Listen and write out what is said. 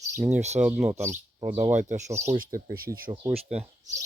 Мені все одно там продавайте, що хочете, пишіть, що хочете.